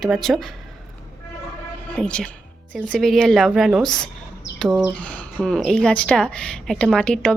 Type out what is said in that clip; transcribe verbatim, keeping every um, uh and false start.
পাচ্ছ, এই যে সেন্সিভেরিয়া লাভরানোস। তো এই গাছটা একটা মাটির টব।